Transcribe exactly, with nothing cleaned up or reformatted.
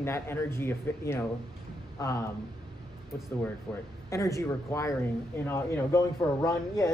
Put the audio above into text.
That energy, you know, um, what's the word for it? Energy requiring, you know, you know, going for a run. Yeah.